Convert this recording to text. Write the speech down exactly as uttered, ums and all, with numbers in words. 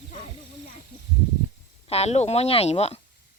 ขาลูกหมอใหญ่บ่?